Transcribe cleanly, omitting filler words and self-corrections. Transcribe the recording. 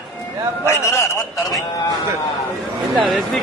560, 60. ಇಲ್ಲ.